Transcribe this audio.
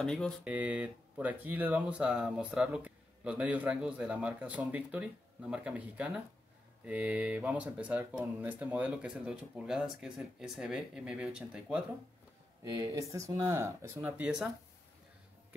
Amigos, por aquí les vamos a mostrar los medios rangos de la marca Sound Victory, una marca mexicana. Vamos a empezar con este modelo que es el de 8 pulgadas, que es el SB MB84. Esta es una pieza.